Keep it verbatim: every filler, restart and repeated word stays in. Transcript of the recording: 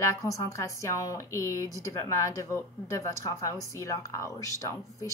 La concentration et du développement de, vo- de votre enfant aussi, leur âge. Donc, vous pouvez.